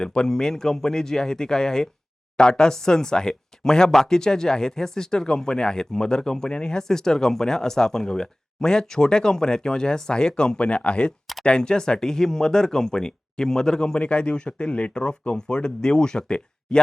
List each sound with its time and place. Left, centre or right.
0.0 s speech: centre